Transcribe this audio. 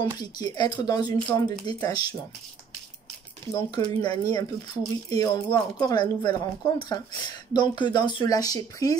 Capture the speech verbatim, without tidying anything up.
Compliqué, être dans une forme de détachement. Donc une année un peu pourrie et on voit encore la nouvelle rencontre, hein. Donc dans ce lâcher-prise.